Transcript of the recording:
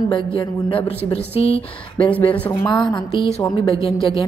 Bagian bunda bersih-bersih, beres-beres rumah, nanti suami bagian jagain.